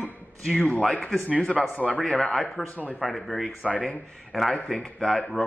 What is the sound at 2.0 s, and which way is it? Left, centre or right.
Speech, centre.